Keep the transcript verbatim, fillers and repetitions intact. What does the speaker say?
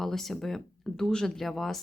Би, дуже для вас.